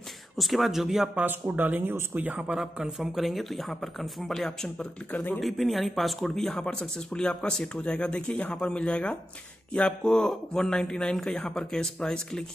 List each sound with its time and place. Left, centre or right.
0.4 s speech: centre
1.2 s speech: right
2.8 s speech: centre
5.4 s speech: centre